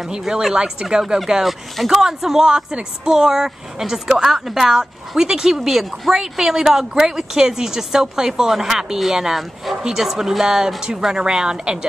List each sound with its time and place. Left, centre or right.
0.6 s a woman's voice: right